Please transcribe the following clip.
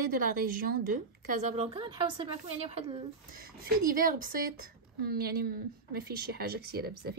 De la région de Casablanca. نحاول نصيب معكم يعني واحد fait divers بسيط، يعني ما فيش شي حاجة كثيرة بزاف.